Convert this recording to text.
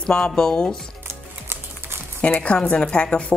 Small bowls, and it comes in a pack of 4.